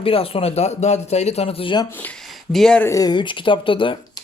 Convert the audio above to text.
Biraz sonra daha detaylı tanıtacağım. Diğer 3 kitapta da.